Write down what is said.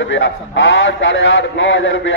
रुपया, 8, 8.5, 9,000 रुपया।